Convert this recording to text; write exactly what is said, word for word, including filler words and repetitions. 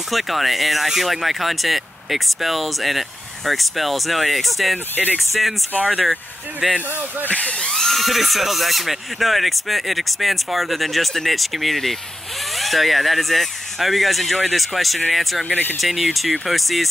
Click on it, and I feel like my content expels and it, or expels, no, it extends, it extends farther than, it expels excrement. No, it, exp it expands farther than just the niche community. So yeah, that is it. I hope you guys enjoyed this question and answer. I'm gonna continue to post these.